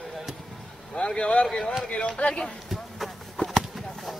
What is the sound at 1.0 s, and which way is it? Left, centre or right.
Speech, left.